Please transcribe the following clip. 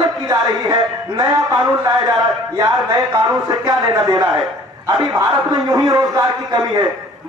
की जा रही है, नया कानून लाया जा रहा है। यार नए कानून से क्या लेना देना है? अभी भारत में यूं ही रोजगार की कमी है।